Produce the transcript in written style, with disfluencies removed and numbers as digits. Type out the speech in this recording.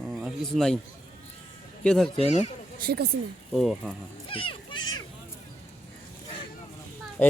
আর কিছু নাই। কে থাকতো এনে? শেখ হাসিনা। ও হ্যাঁ হ্যাঁ, ঠিক।